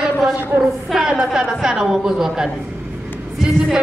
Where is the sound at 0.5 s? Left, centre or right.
Right.